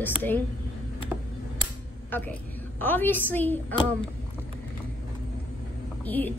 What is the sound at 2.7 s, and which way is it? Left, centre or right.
A woman's voice, centre.